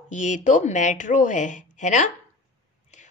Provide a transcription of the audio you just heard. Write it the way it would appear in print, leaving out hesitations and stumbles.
ये तो मेट्रो है, है ना?